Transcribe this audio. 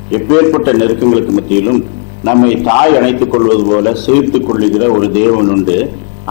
எப்பேற்பட்ட நெருக்கங்களுக்கு மத்தியிலும் நம்மை தாய் அணைத்துக் கொள்வது போல சேர்த்துக் கொள்ளுகிற ஒரு தேவன் உண்டு.